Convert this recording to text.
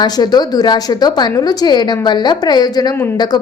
ఆశతో దురాశతో పనులు చేయడం వల్ల ప్రయోజనం ఉండక.